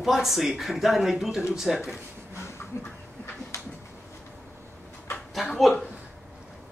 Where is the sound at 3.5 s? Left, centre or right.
Left.